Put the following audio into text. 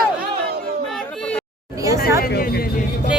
India Sahib.